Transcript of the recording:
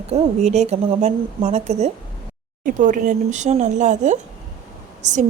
வீடே கமகமன்னு மணக்குது. இப்போ ஒரு 2 நிமிஷம் நல்லா அது சிம்.